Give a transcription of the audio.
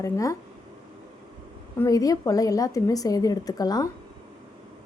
பாருங்கள், நம்ம இதே போல் எல்லாத்தையுமே செய்து எடுத்துக்கலாம்.